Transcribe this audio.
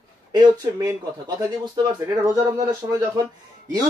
এই হচ্ছে মেইন কথা। কথা কি বুঝতে পারছেন? এটা রোজা রমজানের সময় যখন ইউজ